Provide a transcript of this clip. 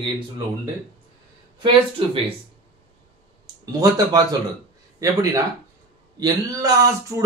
இன்ஸ்டியூட்டில் உண்டு. Face to face, முகத்தை பார்த்து சொல்கிறது. எப்படின்னா எல்லா ஸ்டூடெண்ட்.